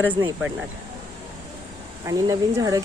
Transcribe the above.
गरज नाही पडणार. आणि नवीन झाडं.